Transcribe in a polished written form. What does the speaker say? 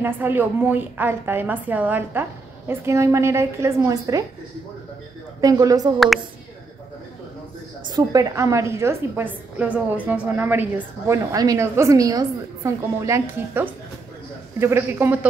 Salió muy alta, demasiado alta. Es que no hay manera de que les muestre. Tengo los ojos súper amarillos y pues los ojos no son amarillos. Bueno, al menos los míos son como blanquitos. Yo creo que como todo.